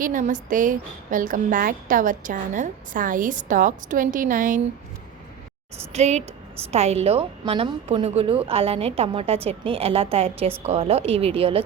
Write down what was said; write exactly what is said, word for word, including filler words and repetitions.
నమస్తే, welcome back to our channel Sai stocks twenty nine. Street స్టైల్లో మనం పునుగులు అలానే టమోటా చట్నీ ఎలా తయారు చేసుకోవాలో ఈ వీడియోలో.